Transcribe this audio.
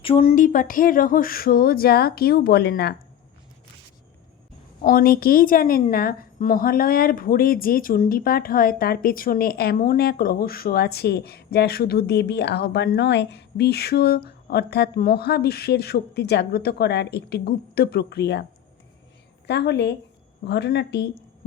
চণ্ডীপাঠের রহস্য যা কেউ বলে না। অনেকেই জানেন না, মহালয়ার ভোরে যে চণ্ডীপাঠ হয় তার পেছনে এমন এক রহস্য আছে যা শুধু দেবী আহ্বান নয়, বিশ্ব অর্থাৎ মহাবিশ্বের শক্তি জাগ্রত করার একটি গুপ্ত প্রক্রিয়া। তাহলে ঘটনাটি।